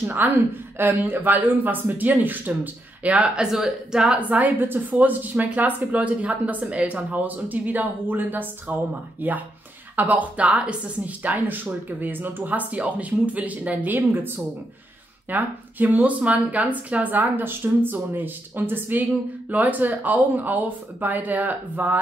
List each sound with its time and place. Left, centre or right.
0.2 s speech: right
3.3 s a woman's voice: centre
4.3 s speech: right
11.2 s speech: right